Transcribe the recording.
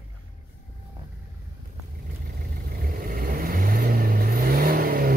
(no speech)